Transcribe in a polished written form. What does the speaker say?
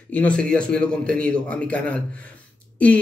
y no seguiría subiendo contenido a mi canal.